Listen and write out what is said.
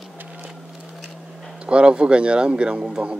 Twaravuganye arambwira ngo umva.